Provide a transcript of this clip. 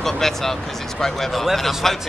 Got better because it's great weather, and I'm hoping.